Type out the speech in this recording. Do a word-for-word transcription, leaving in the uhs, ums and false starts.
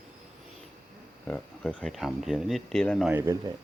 ก็ค่อยๆทำทีละนิดทีละหน่อยไปเรื่อย